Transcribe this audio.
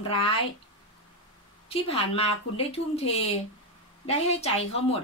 ร้าย ที่ผ่านมาคุณได้ทุ่มเท ได้ให้ใจเขาหมด